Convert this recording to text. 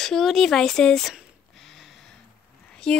Two devices. You